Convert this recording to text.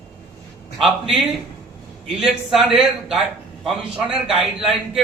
আপনি ইলেকশনের কমিশনের গাইডলাইনকে।